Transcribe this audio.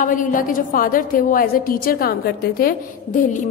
वलीउल्लाह के जो फादर थे वो as a teacher काम करते थे दिल्ली।